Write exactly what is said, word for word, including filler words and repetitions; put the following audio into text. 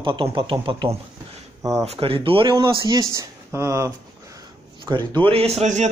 Потом, потом, потом. В коридоре у нас есть. В коридоре есть розетка.